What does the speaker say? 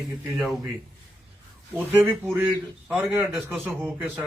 کیتی جاؤ گی۔ اوہدے وی پوری ساریاں ڈسکس ہو کے۔